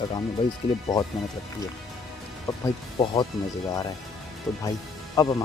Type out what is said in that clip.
काम है भाई, इसके लिए बहुत मेहनत लगती है और भाई बहुत मज़ेदार है। तो भाई अब हम।